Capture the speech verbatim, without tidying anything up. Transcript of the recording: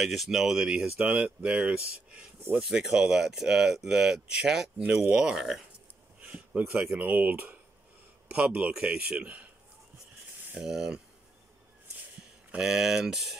I just know that he has done it. There's, what's they call that? Uh, the Chat Noir. Looks like an old pub location. Um, and